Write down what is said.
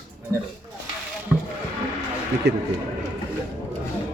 നിൽക്ക് നിൽക്ക്.